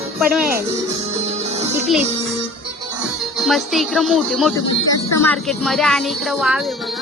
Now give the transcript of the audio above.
पनवेल इकलीच मस्त. इकडं मोठी मोठी मूर्ती असतं मार्केटमध्ये आणि इकडं वाव आहे बघा.